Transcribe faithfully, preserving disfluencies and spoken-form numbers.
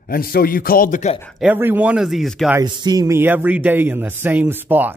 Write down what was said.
And so you called the guy. Every one of these guys see me every day in the same spot.